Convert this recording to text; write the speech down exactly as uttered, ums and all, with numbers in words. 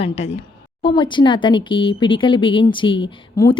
అంటది. కోపం వచ్చిన అతనికి పిడికిలి బిగించి మూతి.